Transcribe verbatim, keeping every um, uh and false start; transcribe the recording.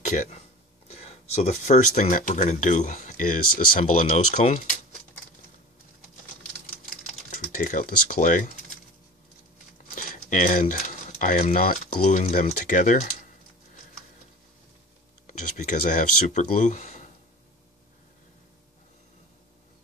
Kit. So the first thing that we're gonna do is assemble a nose cone. We take out this clay, and I am not gluing them together just because I have super glue.